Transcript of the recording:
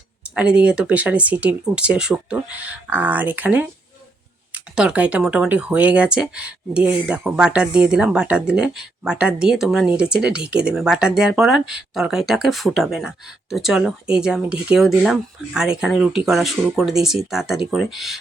আর এদিকে তো প্রেশারে সিটি উঠছে শুক্তো। আর এখানে তরকারিটা মোটামুটি হয়ে গেছে। দিয়ে দেখো বাটার দিয়ে দিলাম। বাটার দিয়ে তোমরা নেড়ে চেড়ে ঢেকে দেবে। বাটার দেওয়ার পর আর তরকারিটাকে ফুটাবে না। তো চলো এই যে আমি ঢেকেও দিলাম। আর এখানে রুটি করা শুরু করে দিয়েছি তাড়াতাড়ি করে।